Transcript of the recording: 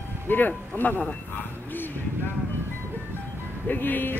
미르, 엄마 봐봐. 여기.